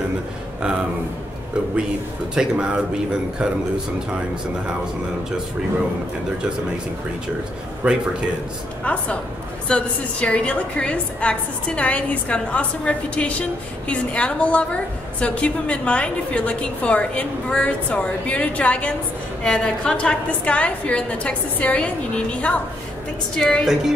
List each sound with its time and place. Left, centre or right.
0.6 s speech: centre
2.3 s speech: centre
7.8 s speech: centre
8.8 s a woman's voice: centre